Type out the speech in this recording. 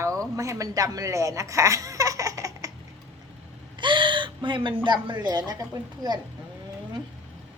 ไม่ให้มันดำมันแหลนะคะ ไม่ให้มันดำมันแหลนะคะเพื่อนๆ